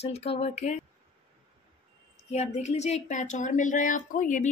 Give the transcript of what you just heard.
Silk का work है। ये आप देख लीजिए, एक पैच और मिल रहा है आपको, ये भी।